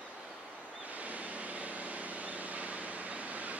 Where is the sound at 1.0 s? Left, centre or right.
Right.